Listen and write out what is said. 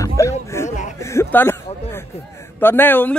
ตอนแรกผม